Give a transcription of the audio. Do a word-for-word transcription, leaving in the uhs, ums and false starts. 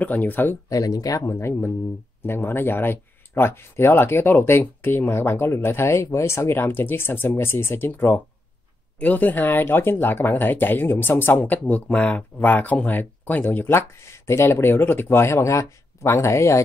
Rất là nhiều thứ. Đây là những cái app mình nãy mình đang mở nãy giờ đây. Rồi, thì đó là cái yếu tố đầu tiên khi mà các bạn có được lợi thế với sáu gi ga RAM trên chiếc Samsung Galaxy C chín Pro. Yếu tố thứ hai đó chính là các bạn có thể chạy ứng dụng song song một cách mượt mà và không hề có hiện tượng giật lag. Thì đây là một điều rất là tuyệt vời ha bạn ha. Bạn có thể.